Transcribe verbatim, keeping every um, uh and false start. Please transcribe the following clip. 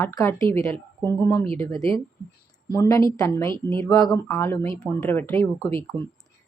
ஆட்காட்டி விரல் குங்குமம் இடுவது முன்னணித்தன்மை, நிர்வாகம், ஆளுமை போன்றவற்றை ஊக்குவிக்கும்.